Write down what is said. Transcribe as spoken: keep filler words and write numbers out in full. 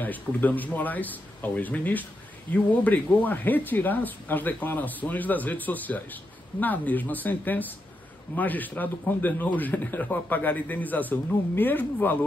Por danos morais ao ex-ministro e o obrigou a retirar as declarações das redes sociais. Na mesma sentença, o magistrado condenou o general a pagar indenização no mesmo valor.